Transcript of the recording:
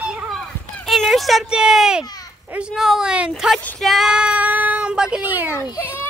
Intercepted! There's Nolan. Touchdown, Buccaneers.